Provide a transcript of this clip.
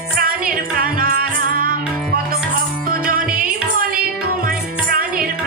প্রাণের প্রাণারাম। কত ভক্ত জনে বলে তোমায় প্রাণের।